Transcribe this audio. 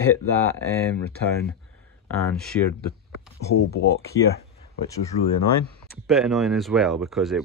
Hit that return and sheared the whole block here, which was really annoying. A bit annoying as well because it